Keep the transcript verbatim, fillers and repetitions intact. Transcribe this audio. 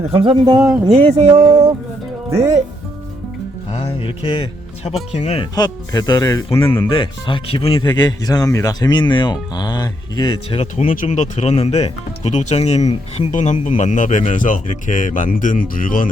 네, 감사합니다. 안녕히 계세요. 네. 아, 이렇게 차박행을 첫 배달을 보냈는데 아, 기분이 되게 이상합니다. 재미있네요. 아, 이게 제가 돈은 좀 더 들었는데 구독자님 한 분 한 분 만나뵈면서 이렇게 만든 물건을.